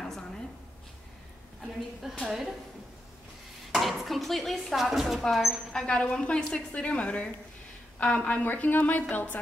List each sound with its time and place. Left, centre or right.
2.0 s a woman's voice: centre
3.7 s chopping: centre
5.3 s a woman's voice: centre
5.7 s speech: centre
8.5 s speech: left